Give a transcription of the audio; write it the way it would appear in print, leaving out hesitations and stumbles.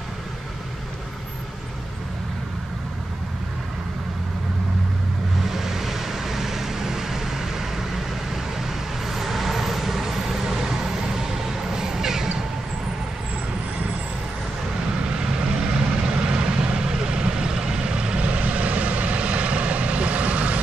(no speech)